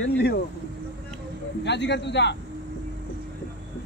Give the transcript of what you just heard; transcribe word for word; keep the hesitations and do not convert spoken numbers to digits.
लियो। जा जिगर तू जा।